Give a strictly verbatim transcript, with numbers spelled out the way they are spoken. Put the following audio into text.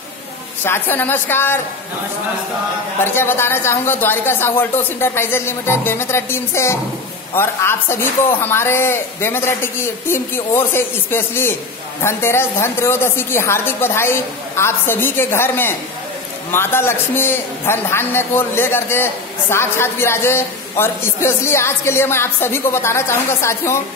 साथियों नमस्कार। नमस्कार। परिचय बताना चाहूंगा Dwarika Sahu Altos enterprises limited Bemetara team से, और आप सभी को हमारे बेमेतरा की टीम की ओर से स्पेशली धनतेरस धन त्रयोदशी की हार्दिक बधाई। आप सभी के घर में माता लक्ष्मी धन धान्य को लेकर के साक्षात विराजे। और स्पेशली आज के लिए मैं आप सभी को बताना चाहूंगा साथियों।